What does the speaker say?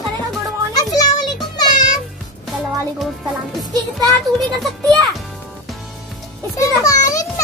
करेगा good morning. अस्सलाम वालेकुम मैम। वालेकुम अस्सलाम। इसकी तरह तू नहीं कर सकती है? इसकी तरह।